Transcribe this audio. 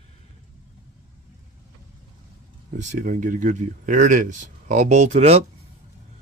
Let's see if I can get a good view. There it is, all bolted up.